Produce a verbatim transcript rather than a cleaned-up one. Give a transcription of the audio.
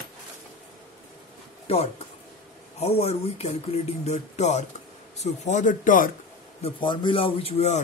Torque. How are we calculating the torque? So for the torque, the formula which we are